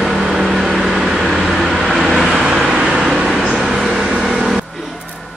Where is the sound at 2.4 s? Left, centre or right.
Centre.